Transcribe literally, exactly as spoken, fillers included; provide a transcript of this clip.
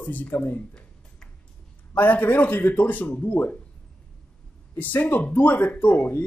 Fisicamente, ma è anche vero che i vettori sono due. Essendo due vettori,